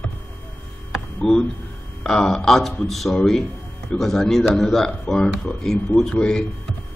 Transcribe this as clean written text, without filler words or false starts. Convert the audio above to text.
Good. Output, sorry, because I need another one for input where.